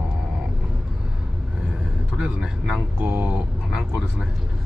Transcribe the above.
とりあえずね、南港ですね。